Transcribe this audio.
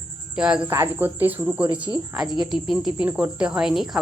তো আগে কাজ করতে শুরু করেছি। আজকে টিফিন টিফিন করতে হয়নি।